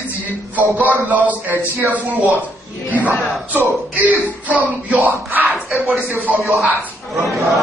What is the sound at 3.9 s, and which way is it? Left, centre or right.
Speech, right.